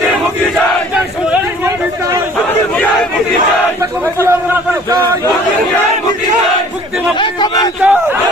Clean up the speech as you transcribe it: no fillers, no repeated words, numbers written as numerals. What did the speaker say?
মুক্তি চাই। মুক্তি চাই। মুক্তি।